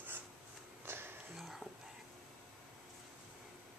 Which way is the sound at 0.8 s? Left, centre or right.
Right.